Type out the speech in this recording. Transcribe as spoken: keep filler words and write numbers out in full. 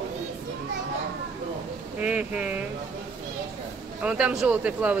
Угу. А вон там желтый плавает.